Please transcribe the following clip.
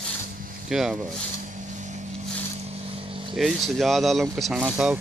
کیا بات۔ ایہہ جی سجاد عالم کسانہ صاحب۔